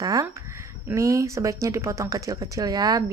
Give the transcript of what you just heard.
Ini sebaiknya dipotong kecil-kecil ya,